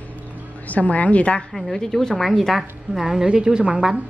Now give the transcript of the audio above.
Xong rồi ăn gì ta? Ăn nửa trái chuối xong ăn gì ta? Ăn nửa trái chuối xong ăn bánh.